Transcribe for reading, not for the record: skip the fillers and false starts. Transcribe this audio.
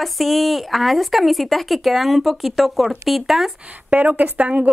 Así, a esas camisitas que quedan un poquito cortitas, pero que están